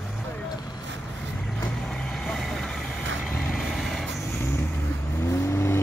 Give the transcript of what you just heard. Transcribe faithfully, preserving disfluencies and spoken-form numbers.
(no speech)